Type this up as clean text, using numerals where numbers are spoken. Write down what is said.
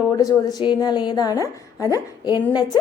Road ചോദിച്ചു കഴിഞ്ഞാൽ ഏതാണ്? അത് NH.